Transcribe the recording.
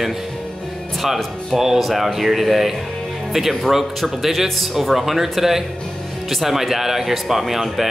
It's hot as balls out here today. I think it broke triple digits, over 100 today. Just had my dad out here spot me on bench.